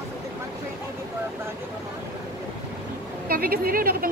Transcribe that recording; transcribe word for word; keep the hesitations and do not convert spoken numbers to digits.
Suntik mati saya ini kalau bahagia, kalau mau bahagia. Kak Vicky sendiri udah ketemu.